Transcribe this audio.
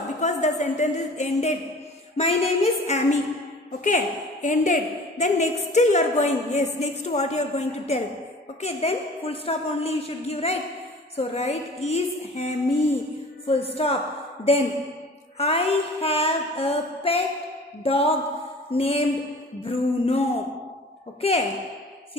Because the sentence is ended. My name is Amy. Okay, ended. Then next you are going, yes, next what you are going to tell. Okay, then full stop only you should give, right? So write is Amy, full stop. Then I have a pet dog named Bruno. Okay.